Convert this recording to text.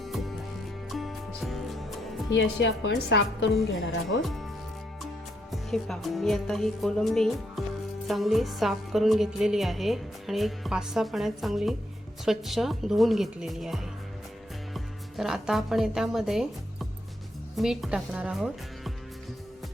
ही अशी आपण साफ करून घेणार आहोत. हे पहा, मी आता ही कोलंबी चांगली साफ करून घेतलेली आहे आणि एक 5-6 पाण्यात चांगली स्वच्छ धुवून घेतलेली आहे. तर आता आपण त्यामध्ये मीठ टाकणार आहोत.